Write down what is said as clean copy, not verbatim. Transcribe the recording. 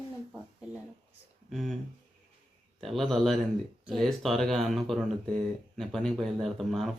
పిల్లల కోసం. తెల్లారింది, లేచి త్వరగా అన్నం కూర వండితే నేను పనికి బయలుదేరుతాం. నాన్న.